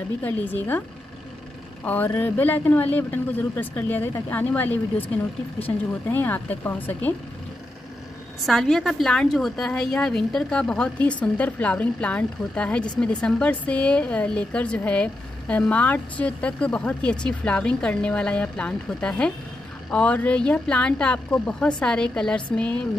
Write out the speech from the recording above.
भी कर लीजिएगा और बेल आइकन वाले बटन को ज़रूर प्रेस कर लिया गया ताकि आने वाले वीडियोस के नोटिफिकेशन जो होते हैं आप तक पहुंच सकें। साल्विया का प्लांट जो होता है यह विंटर का बहुत ही सुंदर फ्लावरिंग प्लांट होता है, जिसमें दिसंबर से लेकर जो है मार्च तक बहुत ही अच्छी फ्लावरिंग करने वाला यह प्लांट होता है। और यह प्लांट आपको बहुत सारे कलर्स में